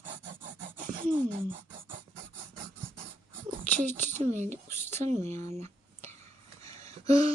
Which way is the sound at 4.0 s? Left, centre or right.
Right.